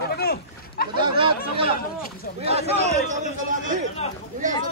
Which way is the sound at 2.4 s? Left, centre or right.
Right.